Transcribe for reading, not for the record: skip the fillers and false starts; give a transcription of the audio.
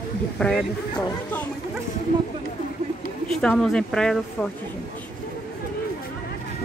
De Praia do Forte. Estamos em Praia do Forte, gente.